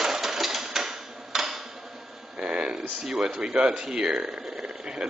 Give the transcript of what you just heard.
And see what we got here.